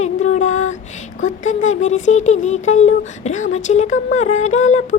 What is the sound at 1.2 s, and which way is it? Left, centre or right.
Speech, left.